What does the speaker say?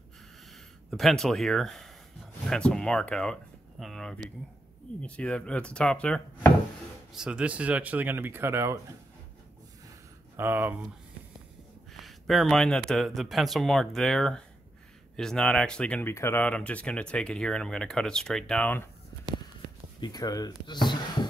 The pencil here, pencil mark out. I don't know if you can see that at the top there. So this is actually going to be cut out. Bear in mind that the pencil mark there is not actually going to be cut out. I'm just going to take it here and I'm going to cut it straight down because